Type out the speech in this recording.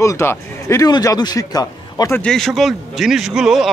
এটি হলো জাদু শিক্ষা। অর্থাৎ যেই সকল জিনিসগুলো।